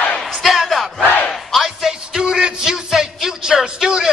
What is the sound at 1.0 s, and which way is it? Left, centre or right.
Battle cry, left.